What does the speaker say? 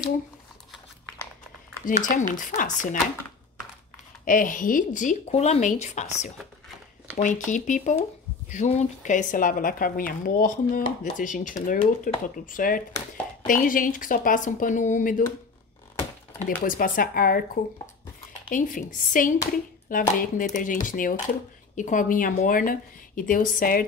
Gente, é muito fácil, né? É ridiculamente fácil. Põe aqui, people, junto, que aí você lava lá com a aguinha morna, detergente neutro, tá tudo certo. Tem gente que só passa um pano úmido, depois passa arco. Enfim, sempre lavei com detergente neutro e com aguinha morna e deu certo.